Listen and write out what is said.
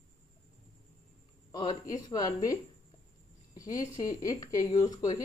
और इस बार भी ही, शी, it के यूज़ को ही।